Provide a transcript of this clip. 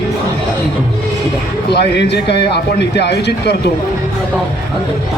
हे जे काय आपण इथे आयोजित करतो.